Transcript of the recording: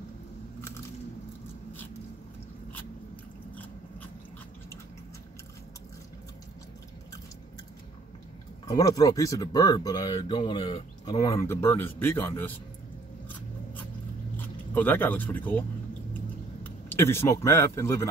I want to throw a piece of the bird, but I don't want him to burn his beak on this. Oh, that guy looks pretty cool. If you smoke meth and live in